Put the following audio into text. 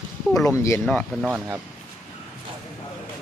โอ้ลมเย็นเนาะเพิ่นนอนครับ